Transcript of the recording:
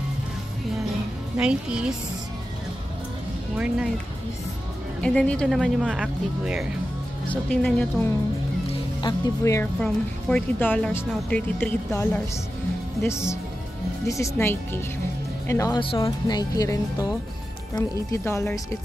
Yan. 90s. More 90s. And then dito naman yung mga activewear. So tingnan nyo tong activewear from $40 now $33. This is Nike. And also Nike rin to from $80. It's